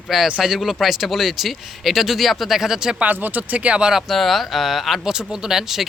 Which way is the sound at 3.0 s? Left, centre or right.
Right.